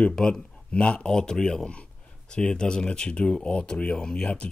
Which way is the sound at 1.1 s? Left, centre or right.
Centre.